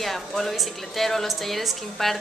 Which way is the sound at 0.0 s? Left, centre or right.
Centre.